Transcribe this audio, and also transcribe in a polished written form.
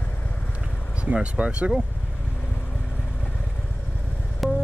It's a nice bicycle.